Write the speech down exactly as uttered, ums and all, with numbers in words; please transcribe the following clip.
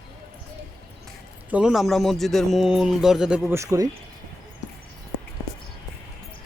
চলুন আমরা মসজিদের মূল দরজাতে প্রবেশ করি।